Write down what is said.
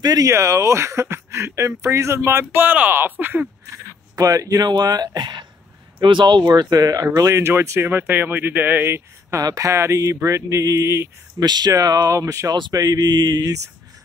Video and freezing my butt off. But you know what? It was all worth it. I really enjoyed seeing my family today. Patty, Brittany, Michelle, Michelle's babies.